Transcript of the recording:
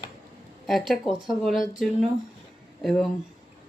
একটা কথা বলার জন্য এবং।